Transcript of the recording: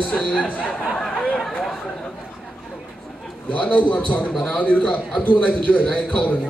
Says. Y'all know who I'm talking about. I don't need to call. I'm doing like the judge. I ain't calling.